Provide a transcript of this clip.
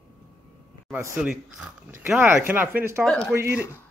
My silly God, can I finish talking before you eat it?